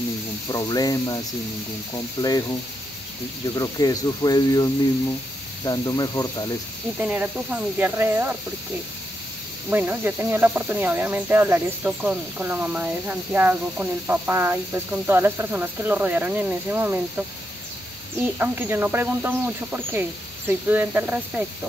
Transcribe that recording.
Ningún problema, sin ningún complejo. Yo creo que eso fue Dios mismo dándome fortaleza. Y tener a tu familia alrededor, porque, bueno, yo he tenido la oportunidad obviamente de hablar esto con la mamá de Santiago, con el papá y pues con todas las personas que lo rodearon en ese momento. Y aunque yo no pregunto mucho porque soy prudente al respecto,